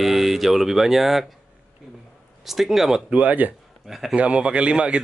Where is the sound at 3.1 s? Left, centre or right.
Right.